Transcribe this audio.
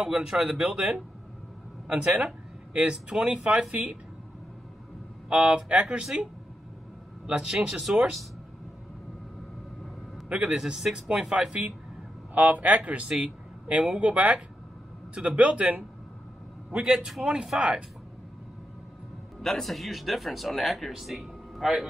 We're going to try the built-in antenna. It's 25 feet of accuracy. Let's change the source. Look at this, it's 6.5 feet of accuracy. And when we go back to the built-in, we get 25. That is a huge difference on accuracy. All right,